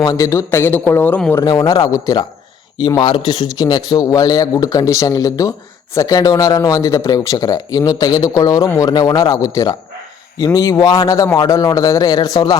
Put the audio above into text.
ಹೊಂದಿದ್ದು, ತೆಗೆದುಕೊಳ್ಳುವವರು ಮೂರನೇ ಓನರ್ ಆಗುತ್ತೀರಾ. ಈ ಮಾರುತಿ ಸುಜುಕಿ ನೆಕ್ಸೋ ಒಳ್ಳೆಯ ಗುಡ್ ಕಂಡೀಷನ್ ಇಲ್ಲಿದ್ದು, ಸೆಕೆಂಡ್ ಓನರನ್ನು ಹೊಂದಿದೆ ಪ್ರಿಯ ವೀಕ್ಷಕರೇ. ಇನ್ನು ತೆಗೆದುಕೊಳ್ಳುವವರು ಮೂರನೇ ಓನರ್ ಆಗುತ್ತೀರಾ. ಇನ್ನು ಈ ವಾಹನದ ಮಾಡೆಲ್ ನೋಡೋದಾದ್ರೆ 2000.